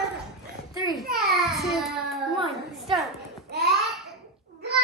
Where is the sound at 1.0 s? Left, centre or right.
Right.